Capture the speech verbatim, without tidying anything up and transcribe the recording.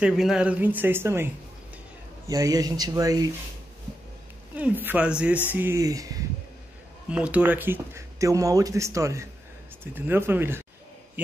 Servir na Aro vinte e seis também. E aí a gente vai fazer esse motor aqui ter uma outra história. Você entendeu, família? E